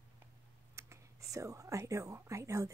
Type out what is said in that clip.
So I know.